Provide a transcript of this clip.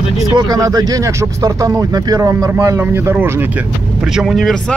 Сколько надо денег, чтобы стартануть на первом нормальном внедорожнике? Причем универсальном.